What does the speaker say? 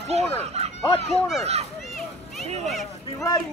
Corner. Hot corner. Be ready.